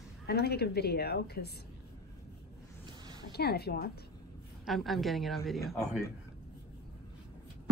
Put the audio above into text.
I don't think I can video because I can if you want. I'm getting it on video. Oh, yeah.